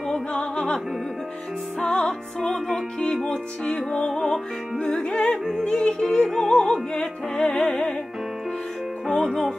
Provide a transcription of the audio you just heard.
がある。さあその気持ちを無限に広げて、この。